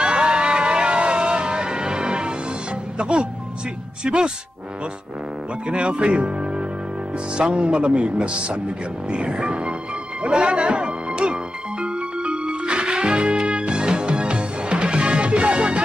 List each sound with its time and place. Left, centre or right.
0.0 s vehicle: right
4.0 s speech: right
5.7 s speech: right
9.1 s music: right